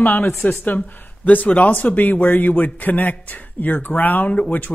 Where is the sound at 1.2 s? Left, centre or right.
Left.